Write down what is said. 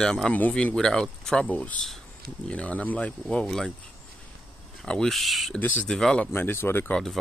I'm moving without troubles, you know, and I'm like, whoa, like, I wish this is development. This is what they call development.